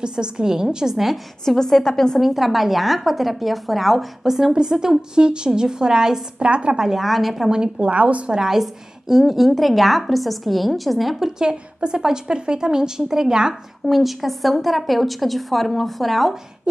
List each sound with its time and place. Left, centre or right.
0.0 s a woman's voice: right
0.9 s a woman's voice: centre
1.4 s a woman's voice: centre
2.1 s a woman's voice: centre
6.4 s a woman's voice: right
6.8 s a woman's voice: centre
7.8 s a woman's voice: right
8.3 s a woman's voice: centre
11.2 s a woman's voice: centre
13.8 s a woman's voice: centre